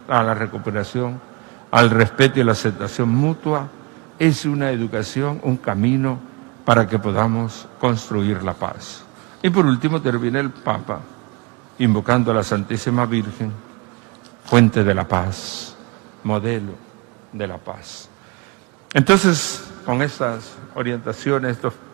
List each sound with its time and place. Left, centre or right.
0.1 s a man's voice: centre
14.6 s a man's voice: centre
18.9 s a man's voice: centre